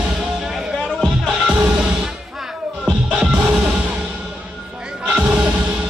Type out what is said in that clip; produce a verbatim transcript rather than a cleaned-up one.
Battle all night.